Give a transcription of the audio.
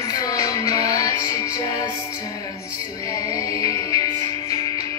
So much it just turns to hate.